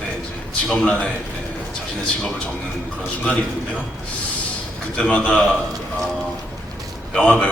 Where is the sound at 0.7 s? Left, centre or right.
Centre.